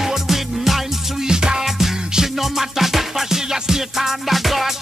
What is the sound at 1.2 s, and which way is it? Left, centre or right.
Music, right.